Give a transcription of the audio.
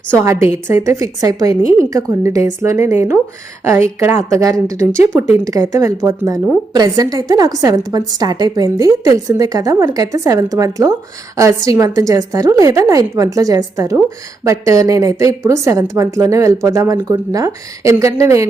So ఆ dates అయితే fix అయిపోయినాయి. ఇంకా కొన్ని డేస్లోనే నేను ఇక్కడ అత్తగారింటి నుంచి పుట్టింటికి అయితే వెళ్ళిపోతున్నాను. ప్రెసెంట్ అయితే నాకు 7th month start అయిపోయింది. తెలిసిందే కదా, మనకైతే 7th మంత్లో శ్రీమంతం చేస్తారు, లేదా 9th మంత్లో చేస్తారు. బట్ నేనైతే ఇప్పుడు 7th మంత్లోనే వెళ్ళిపోదాం అనుకుంటున్నా. ఎందుకంటే నేను